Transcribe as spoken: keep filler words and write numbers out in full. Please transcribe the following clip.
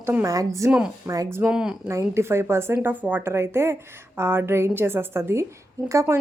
Maximum maximum ninety five percent of water అయితే drain చేసేస్తుంది. ఇంకా కొంచెం.